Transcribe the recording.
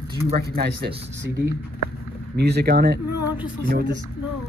Do you recognize this CD? Music on it? No, I'm just Do you know what this? No.